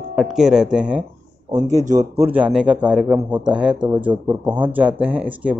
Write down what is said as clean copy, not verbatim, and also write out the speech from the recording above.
अटके रहते हैं, उनके जोधपुर जाने का कार्यक्रम होता है तो वह जोधपुर पहुंच जाते हैं। इसके।